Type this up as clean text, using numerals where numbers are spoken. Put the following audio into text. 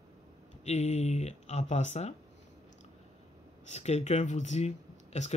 Et en passant, si quelqu'un vous dit est-ce que